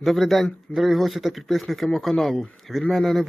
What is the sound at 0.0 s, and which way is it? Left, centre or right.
Speech, centre.